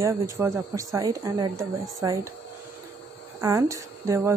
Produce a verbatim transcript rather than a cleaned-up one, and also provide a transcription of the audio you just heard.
Which was upper side and at the west side, and there was.